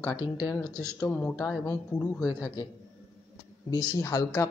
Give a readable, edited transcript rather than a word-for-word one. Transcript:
কাটিংটা যেন যথেষ্ট মোটা এবং পুরু হয়ে থাকে, বেশি হালকা।